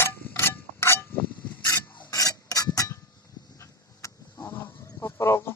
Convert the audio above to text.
А ну, попробуй.